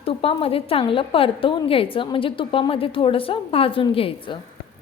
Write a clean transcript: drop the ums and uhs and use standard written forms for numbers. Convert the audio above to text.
तुपामध्ये चांगलं परतवून घ्यायचं, म्हणजे तुपामध्ये थोडंसं भाजून घ्यायचं.